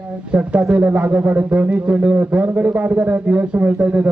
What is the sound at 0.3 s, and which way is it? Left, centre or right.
Speech, right.